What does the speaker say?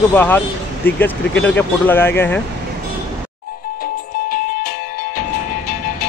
बाहर दिग्गज क्रिकेटर के फोटो लगाए गए हैं।